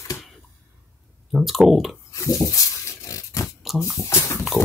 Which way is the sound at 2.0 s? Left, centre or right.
Left.